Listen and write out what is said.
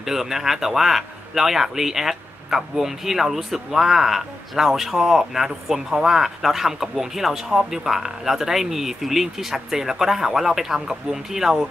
เดิมนะฮะแต่ว่าเราอยาก react กับวงที่เรารู้สึกว่าเราชอบนะทุกคนเพราะว่าเราทำกับวงที่เราชอบดีกว่า เราจะได้มี feeling ที่ชัดเจน แล้วก็ถ้าหากว่าเราไปทำกับวงที่เรา